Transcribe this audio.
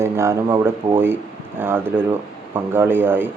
ഞാനും അവിടെ പോയി അതിലൊരു പങ്കാളിയായി.